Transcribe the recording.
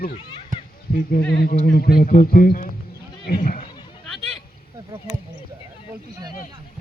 ঠিক গগনে গগনে খেলা চলছে।